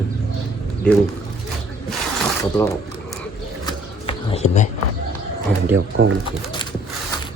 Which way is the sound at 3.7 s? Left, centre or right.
Centre.